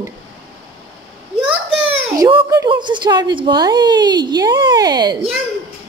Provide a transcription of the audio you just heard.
Yogurt. Yogurt also start with Y. Yes. Yum.